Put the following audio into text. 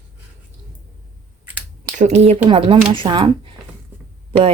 Çok iyi yapamadım ama şu an böyle.